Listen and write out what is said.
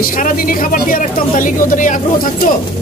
সারাদিনই খাবার দিয়ে রাখতাম তাহলে কি ওদের এই আগ্রহ থাকতো?